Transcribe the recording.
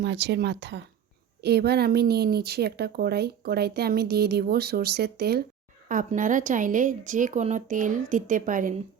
মাছের মাথা। এবার আমি নিয়ে নিচ্ছি একটা কড়াই। কড়াইতে আমি দিয়ে দিব সর্ষের তেল। আপনারা চাইলে যে কোনো তেল দিতে পারেন।